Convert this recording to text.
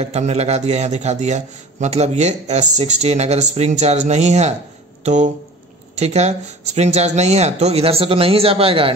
हमने लगा दिया, यहाँ दिखा दिया, मतलब ये S16। अगर स्प्रिंग चार्ज नहीं है तो ठीक है, स्प्रिंग चार्ज नहीं है तो इधर से तो नहीं जा पाएगा।